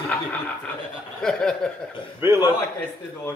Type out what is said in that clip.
Hvala kaj ste došli.